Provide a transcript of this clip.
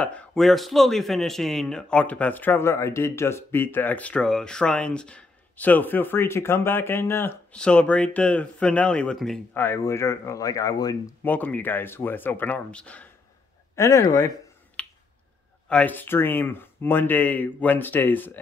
We are slowly finishing Octopath Traveler. I did just beat the extra shrines, so feel free to come back and celebrate the finale with me. I would welcome you guys with open arms. And anyway, I stream Monday, Wednesdays,